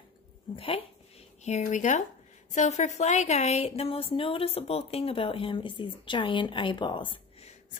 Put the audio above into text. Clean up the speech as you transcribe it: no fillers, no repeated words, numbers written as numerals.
Okay, here we go. So for Flyguy, the most noticeable thing about him is these giant eyeballs. So